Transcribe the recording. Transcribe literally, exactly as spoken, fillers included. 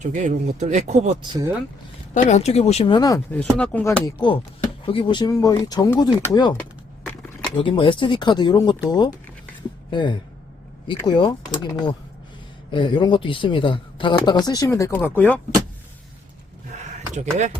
쪽에 이런 것들, 에코 버튼. 그 다음에 안쪽에 보시면은 예, 수납 공간이 있고, 여기 보시면 뭐 이 전구도 있고요. 여기 뭐 에스디 카드 이런 것도 예, 있고요. 여기 뭐 예, 이런 것도 있습니다. 다 갖다가 쓰시면 될 것 같고요. 이쪽에.